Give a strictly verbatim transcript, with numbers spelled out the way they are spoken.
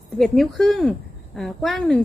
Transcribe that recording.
สิบเอ็ด นิ้วครึ่ง กว้าง